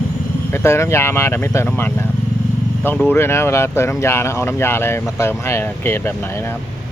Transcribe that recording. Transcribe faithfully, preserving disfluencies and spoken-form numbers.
ไปเติมน้ำยามาแต่ไม่เติมน้ำมันนะครับ ต้องดูด้วยนะ เวลาเติมน้ำยานะเอาน้ำยาอะไรมาเติมให้นะเกรดแบบไหนนะครับ